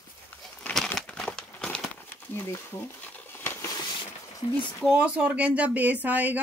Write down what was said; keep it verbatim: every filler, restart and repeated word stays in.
ये देखो, viscose organza base आएगा।